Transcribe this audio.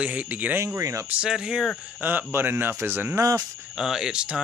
Hate to get angry and upset here, but enough is enough. It's time.